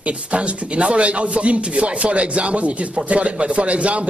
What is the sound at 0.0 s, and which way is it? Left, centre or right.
A man's voice, right.